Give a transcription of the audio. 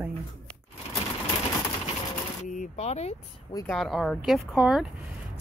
We bought it. We got our gift card.